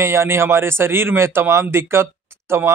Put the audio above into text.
यानी हमारे शरीर में तमाम दिक्कत, तमाम।